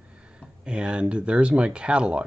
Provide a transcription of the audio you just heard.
And there's my catalog.